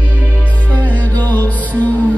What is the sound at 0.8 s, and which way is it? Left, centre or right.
Music, left.